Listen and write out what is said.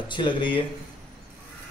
अच्छी लग रही है।